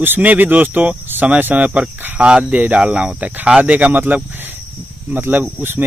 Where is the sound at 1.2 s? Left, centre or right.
Right.